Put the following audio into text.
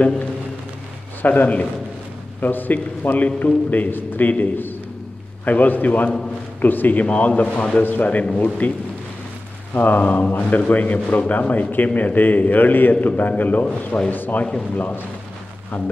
Suddenly, he was sick only 2 days, 3 days. I was the one to see him. All the fathers were in Ooty, undergoing a program. I came a day earlier to Bangalore, so I saw him last. And